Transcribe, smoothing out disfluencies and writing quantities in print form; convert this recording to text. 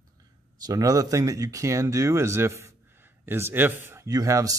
So another thing that you can do is if you have